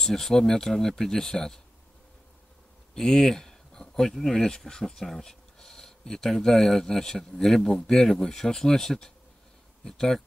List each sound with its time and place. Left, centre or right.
0.0 s speech: centre
2.9 s speech: centre